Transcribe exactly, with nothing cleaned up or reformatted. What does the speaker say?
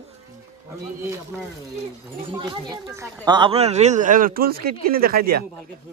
আৰু এই- এই আপোনাৰ হেৰিখিনি ক'ত থাকে? অঁ, আপোনাৰ ৰিল টুলছ কিটখিনি দেখাই দিয়া। ভালকৈ।